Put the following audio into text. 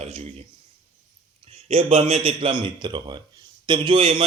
જોઈએ. એ ગમે તેટલા મિત્ર હોય તે જો એમાં.